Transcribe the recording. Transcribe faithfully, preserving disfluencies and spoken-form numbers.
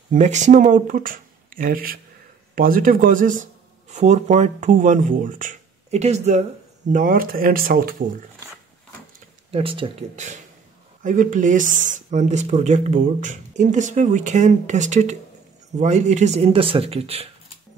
Maximum output at positive gauge is four point two one volt. It is the north and south pole. Let's check it. I will place on this project board. In this way we can test it while it is in the circuit.